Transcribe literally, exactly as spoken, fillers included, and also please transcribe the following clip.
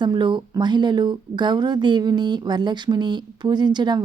మహిళలు గౌరీదేవిని, వరలక్ష్మిని పూజించడం.